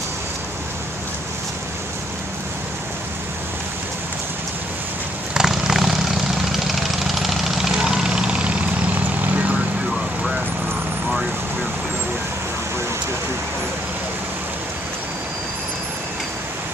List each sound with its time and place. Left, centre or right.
5.3 s vehicle: centre; by 9.6 s right